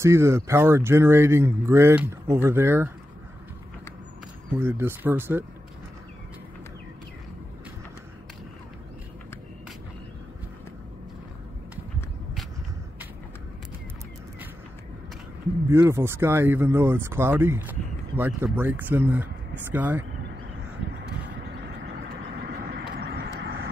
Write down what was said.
See the power generating grid over there where they disperse it. Beautiful sky, even though it's cloudy, like the breaks in the sky.